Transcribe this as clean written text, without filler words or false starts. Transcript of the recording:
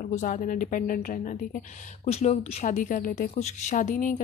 गुजार देना, डिपेंडेंट रहना, ठीक है। कुछ लोग शादी कर लेते हैं, कुछ शादी नहीं।